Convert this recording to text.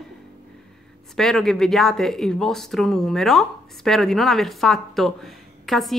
Spero che vediate il vostro numero, spero di non aver fatto casino.